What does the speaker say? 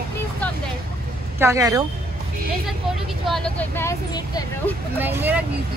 Please come there. क्या कह रहे हो? मेरे साथ फोटो खिंचवा लो कोई, मैं ऐसे वेट कर रहा हूँ। नहीं, मेरा।